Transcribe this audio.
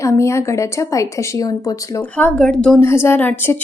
आम्ही या गडाच्या पायथ्याशी येऊन पोचलो. हा गड 2800.